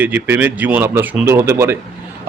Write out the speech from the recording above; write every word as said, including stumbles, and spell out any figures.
যে প্রেমের জীবন আপনার সুন্দর হতে পারে।